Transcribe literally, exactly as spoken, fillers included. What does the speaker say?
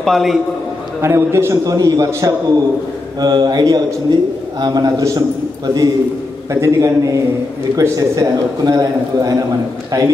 చెప్పాలి అనే ఉద్దేశంతో ఈ వర్క్షాప్ ఐడియా వచ్చింది. మన అదృష్టం కొద్ది పెద్దింటి గారిని రిక్వెస్ట్ చేస్తే ఆయన ఒప్పుకున్నారు. ఆయనకు ఆయన మన టైం.